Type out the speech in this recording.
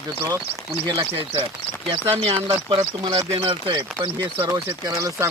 देतो, म्हणून हे लक्षात यायचं. त्याचा मी अंदाज परत तुम्हाला देणारच आहे, पण हे सर्व शेतकऱ्याला सांग.